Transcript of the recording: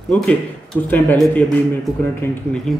Okay, कुछ time पहले थी, अभी मेरे को करंट रैंकिंग नहीं।